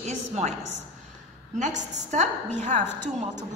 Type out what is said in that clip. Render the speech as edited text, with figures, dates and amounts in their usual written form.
Is minus. Next step, we have to multiply.